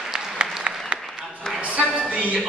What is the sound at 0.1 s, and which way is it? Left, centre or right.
Applause, right.